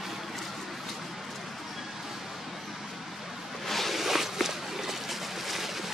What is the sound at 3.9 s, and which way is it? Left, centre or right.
Boat, centre.